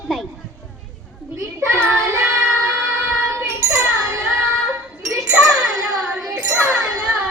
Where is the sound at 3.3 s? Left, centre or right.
Right.